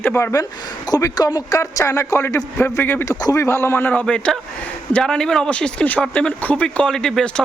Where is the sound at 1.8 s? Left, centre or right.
Left.